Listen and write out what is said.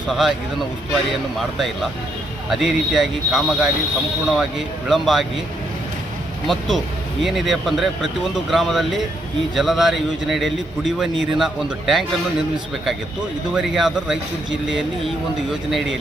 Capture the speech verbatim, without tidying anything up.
ಸಹ ಇದನ್ನು ಉಸ್ತುವಾರಿಯನ್ನು ಮಾಡ್ತಾ ಇಲ್ಲ. ಅದೇ ರೀತಿಯಾಗಿ ಕಾಮಗಾರಿ ಸಂಪೂರ್ಣವಾಗಿ ವಿಳಂಬ ಆಗಿ ಮತ್ತು ಏನಿದೆಯಪ್ಪ ಅಂದರೆ, ಪ್ರತಿಯೊಂದು ಗ್ರಾಮದಲ್ಲಿ ಈ ಜಲಧಾರೆ ಯೋಜನೆಯಡಿಯಲ್ಲಿ ಕುಡಿಯುವ ನೀರಿನ ಒಂದು ಟ್ಯಾಂಕನ್ನು ನಿರ್ಮಿಸಬೇಕಾಗಿತ್ತು. ಇದುವರೆಗೆ ಆದರೂ ರಾಯಚೂರು ಜಿಲ್ಲೆಯಲ್ಲಿ ಈ ಒಂದು ಯೋಜನೆಯಡಿಯಲ್ಲಿ.